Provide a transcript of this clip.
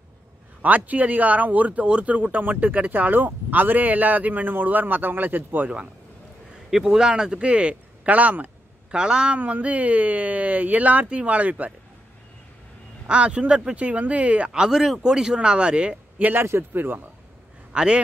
ஆட்சி அதிகாரம் ஒருத்தர் கூட்டம் மட்டும் கிடைச்சாலும் அவரே எல்லாத்தையும் மென்று மூடுவார், மற்றவங்கள செத்து போயிடுவாங்க. இப்போ உதாரணத்துக்கு கலாம் வந்து எல்லாத்தையும் வாழ வைப்பார். சுந்தர் பிச்சை வந்து அவர் கோடீஸ்வரன் ஆவார், எல்லாரும் செத்து போயிடுவாங்க. அதே